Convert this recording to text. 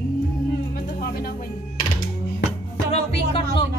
មិនទៅថតไปនៅវិញ រកពីគាត់លោក។